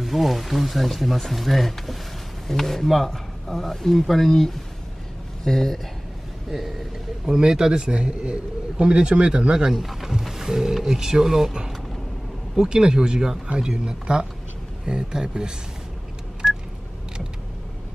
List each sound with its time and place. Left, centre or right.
0.0 s speech: centre
5.4 s speech: centre
7.2 s a man's voice: centre
10.2 s speech: centre
12.5 s speech: right